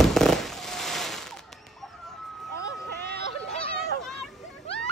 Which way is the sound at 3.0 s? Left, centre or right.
Right.